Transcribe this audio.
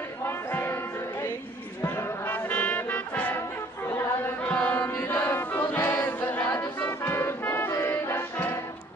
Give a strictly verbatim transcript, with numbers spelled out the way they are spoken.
Française et qui comme une fournaise a de son feu bronzé la chair.